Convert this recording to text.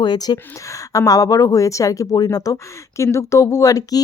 হয়েছে, মা বাবারও হয়েছে আর কি পরিণত, কিন্তু তবু আর কি।